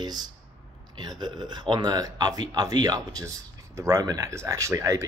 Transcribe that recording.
Is, you know, on the Avia, which is the Roman, is actually AB.